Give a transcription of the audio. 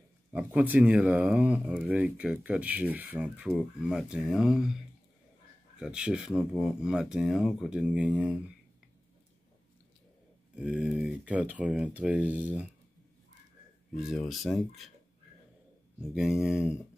On continue là avec 4 chiffres pour matin. 4 chiffres pour matin, côté nous gagnons 93 puis 05. Nous gagnons.